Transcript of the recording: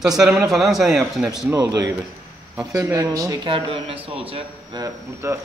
Tasarımını falan sen yaptın hepsinin olduğu gibi. Aferin benim oğlum. Şeker bölmesi olacak ve burada.